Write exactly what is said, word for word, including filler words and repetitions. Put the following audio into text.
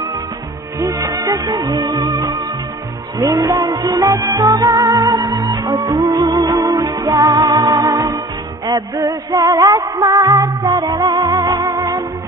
Kis köszönés, s mindenki megy tovább az útján. Ebből se lesz már szerelem.